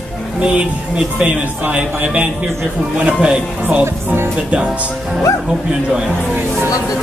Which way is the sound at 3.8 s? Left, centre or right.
Right.